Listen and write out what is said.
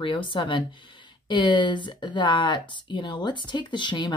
307 is that, you know, let's take the shame